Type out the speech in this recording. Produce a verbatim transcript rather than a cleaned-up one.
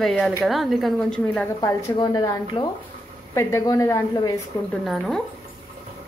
వేయాలి కదా, అందుకని కొంచెం ఇలాగ పల్చగా ఉన్న దాంట్లో పెద్దగా ఉన్న దాంట్లో వేసుకుంటున్నాను.